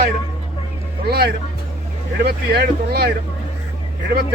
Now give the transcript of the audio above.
900 77 900 70.